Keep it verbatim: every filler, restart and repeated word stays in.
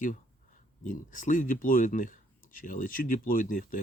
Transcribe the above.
Слив диплоїдних чи аличі диплоїдних, хто.